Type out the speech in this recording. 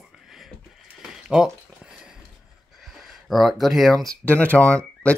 Oh. Alright, good hounds. Dinner time. Let's